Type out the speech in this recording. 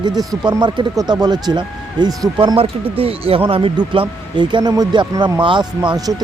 আগে যে সুপার মার্কেটের কথা বলেছিলাম, এই সুপার মার্কেটেতে এখন আমি ঢুকলাম। এইখানের মধ্যে আপনারা মাছ মাংস।